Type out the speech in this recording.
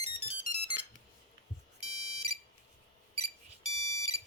(no speech)